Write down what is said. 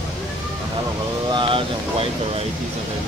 I have a large and wide varieties of